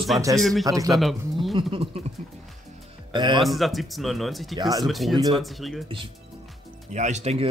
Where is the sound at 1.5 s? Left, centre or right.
Right.